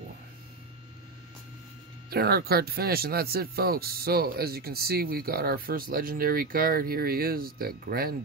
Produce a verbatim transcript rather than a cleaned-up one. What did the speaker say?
And an art card to finish, and that's it, folks. So, as you can see, we got our first legendary card. Here he is, the Grand.